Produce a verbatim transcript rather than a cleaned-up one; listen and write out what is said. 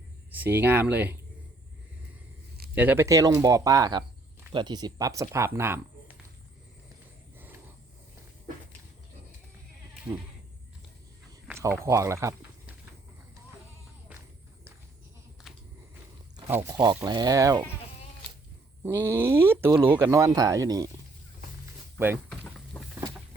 สีงามเลย เดี๋ยวจะไปเทลงบ่อป้าครับ เพื่อที่สิปรับสภาพน้ำ อืม เข้าคอกแล้วครับ เข้าคอกแล้ว นี่ตูหลูกับนอนถ่ายอยู่นี่ เบิ่ง